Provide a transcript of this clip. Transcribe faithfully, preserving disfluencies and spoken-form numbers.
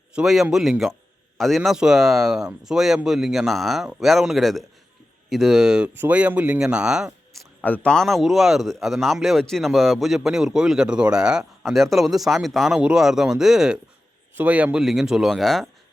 சுயம்பு லிங்கம். அது என்ன சு சுயம்பு லிங்கம்னா வேறு ஒன்றும் கிடையாது. இது சுயம்பு லிங்கம்னா அது தானாக உருவாகிறது. அதை நாமளே வச்சு நம்ம பூஜை பண்ணி ஒரு கோவில் கட்டுறதோட அந்த இடத்துல வந்து சாமி தானாக உருவாகிறத வந்து சுயம்பு லிங்கம்னு சொல்லுவாங்க.